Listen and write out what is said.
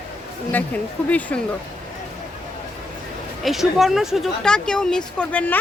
দেখেন খুবই সুন্দর। এই সুবর্ণ সুযোগটা কেউ মিস করবেন না।